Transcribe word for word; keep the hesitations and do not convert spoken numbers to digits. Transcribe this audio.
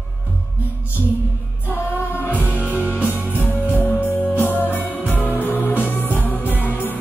Mencintai takkan pernah salah.